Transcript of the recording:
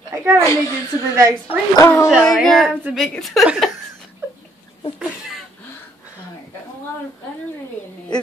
I gotta make it to the next place. Oh my God. I have to make it to the next. I got a lot of energy in me.